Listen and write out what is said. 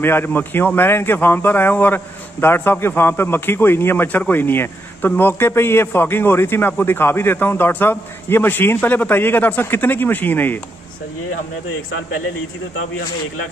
मैं आज मक्खियों, मैंने इनके फार्म पर आया हूँ और डॉक्टर साहब के फार्म पे मक्खी कोई नहीं है, मच्छर कोई नहीं है। तो मौके पे ये फॉगिंग हो रही थी, मैं आपको दिखा भी देता हूँ। डॉक्टर साहब ये मशीन पहले बताइएगा डॉक्टर साहब कितने की मशीन है ये? सर ये हमने तो एक साल पहले ली थी, तो तब भी हमें 1 लाख।